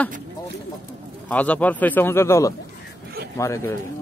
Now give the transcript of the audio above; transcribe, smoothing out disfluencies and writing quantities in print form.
Азыр апарып сойсоңуздар да болот. Марекелерге.